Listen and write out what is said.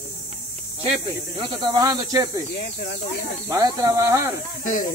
Chepe, ¿no está trabajando, Chepe? Bien, pero ando bien. Vaya a trabajar.